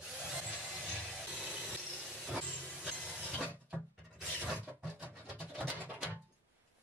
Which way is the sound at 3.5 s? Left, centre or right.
Centre.